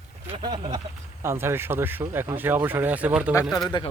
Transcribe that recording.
আনসারের সদস্য, এখন সে অবসরে আছে বর্তমানে।